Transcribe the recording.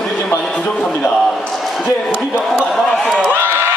좀 많이 부족합니다. 이제 곡이 몇 곡 안 남았어요.